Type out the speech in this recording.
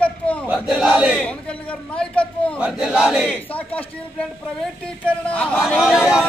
పవన్ కళ్యాణ్ గారి నాయకత్వం. Visakha steel plant ప్రైవేటీకరణ.